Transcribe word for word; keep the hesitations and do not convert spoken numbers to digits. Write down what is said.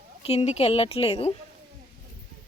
కిందికి వెళ్ళట్లేదు.